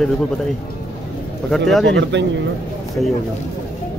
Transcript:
बिल्कुल पता नहीं पकड़ते आप या नहीं? पकड़ता ही नहीं हूँ ना। सही हो गया।